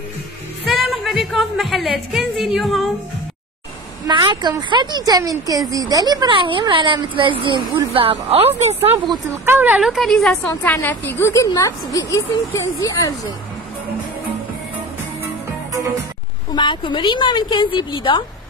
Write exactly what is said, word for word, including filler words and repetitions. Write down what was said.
سلام، مرحبا بكم في محلات كنزي نيو هوم. معاكم خديجة من كنزي دالي إبراهيم. رانا متواجدين بولفار أونز ديسمبر، وتلقاو la localisation تاعنا في Google Maps باسم كنزي Alger. ومعكم ريما من كنزي بليده.